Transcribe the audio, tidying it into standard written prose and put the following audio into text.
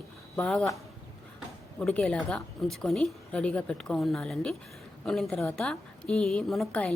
బాగా ఉడికేలాగా ఉంచుకొని రెడీగా పెట్టుకో ఉండాలండి. ఉండిన తర్వాత ఈ మునక్కాయలు.